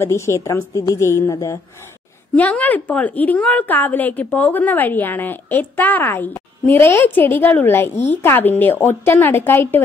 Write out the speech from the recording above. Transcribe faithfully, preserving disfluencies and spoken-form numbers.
ക്ഷേത്രം സ്ഥിതി ചെയ്യുന്നത്. ഞങ്ങളിപ്പോൾ ഇരിങ്ങോൾക്കാവിലേക്ക് പോകുന്ന വഴിയാണ്. എത്താറായി. നിറയെ ചെടികളുള്ള ഈ കാവിന്റെ ഒറ്റ നടുക്കായിട്ട്.